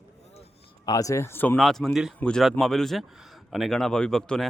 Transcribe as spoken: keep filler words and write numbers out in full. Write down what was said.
આ છે સોમનાથ મંદિર, ગુજરાતમાં આવેલું છે અને ઘણા ભાવિ ભક્તોને.